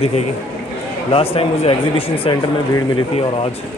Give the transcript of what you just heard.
दिखेगी। Last time मुझे exhibition centre में भीड़ मिली थी और आज।